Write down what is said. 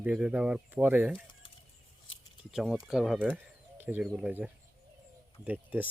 বেঁধে দেওয়ার পরে কি চমৎকারভাবে খেজুরগুলো এই যে দেখতেছে।